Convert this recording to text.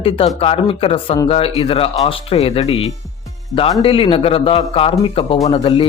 ಕಾರ್ಮಿಕರ ಸಂಘ ಇದರ ಆಶ್ರಯದಡಿ ದಾಂಡೇಲಿ ನಗರದ ಕಾರ್ಮಿಕ ಭವನದಲ್ಲಿ.